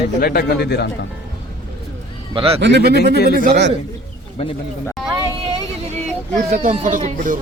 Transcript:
ಲೇಟಾಗಿ ಬಂದಿದ್ದೀರಾ ಅಂತ. ಬನ್ನಿ ಬನ್ನಿ ಬನ್ನಿ ಬನ್ನಿ ಸರ್. ಬನ್ನಿ ಬನ್ನಿ ಬನ್ನಿ. ಇವ್ರ ಜೊತೆ ಒಂದು ಫೋಟೋ ಕೊಟ್ಬಿಡಿ.